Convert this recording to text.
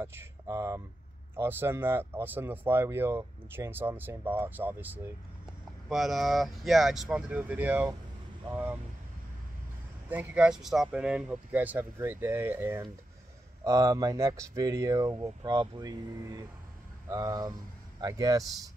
I'll send the flywheel and chainsaw in the same box, obviously. But yeah, I just wanted to do a video. Thank you guys for stopping in. Hope you guys have a great day. And my next video will probably, I guess,